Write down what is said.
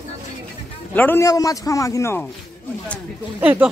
ଲଡୁ ନିଅ, ମାଛ ଖାମା ଘିନ। ଏ 10।